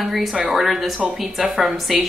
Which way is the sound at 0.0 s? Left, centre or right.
Centre.